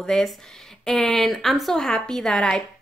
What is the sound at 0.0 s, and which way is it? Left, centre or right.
A woman's voice, centre.